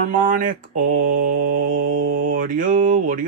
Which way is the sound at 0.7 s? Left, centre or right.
Right.